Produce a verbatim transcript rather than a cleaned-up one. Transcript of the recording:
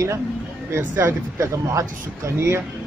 بيستهدف التجمعات السكانية.